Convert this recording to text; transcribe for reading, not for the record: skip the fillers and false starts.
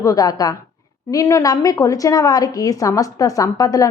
గాక. నిన్ను నమ్మి కొలిచిన వారికి సమస్త సంపదలను.